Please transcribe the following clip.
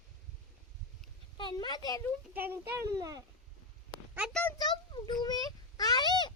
And mate rup tang tang na. Atau chop duwe ai.